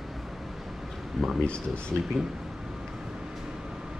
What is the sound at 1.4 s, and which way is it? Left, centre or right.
Speech, left.